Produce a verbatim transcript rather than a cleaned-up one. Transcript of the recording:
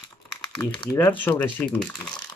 y girar sobre sí mismo.